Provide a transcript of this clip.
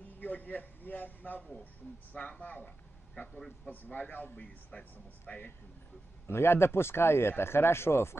Нее нет ни одного функционала, который позволял бы ей стать самостоятельным. Ну, я допускаю это. Хорошо.